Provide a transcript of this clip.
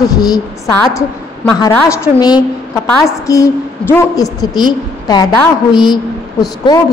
ही साथ महाराष्ट्र में कपास की जो स्थिति पैदा हुई उसको।